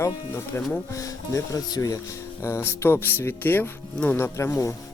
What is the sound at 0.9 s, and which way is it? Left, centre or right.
Speech, left.